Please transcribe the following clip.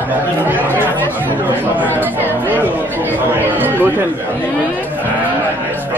Godkendt.